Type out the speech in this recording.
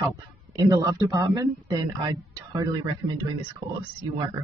Help in the love department, then I totally recommend doing this course. You won't regret.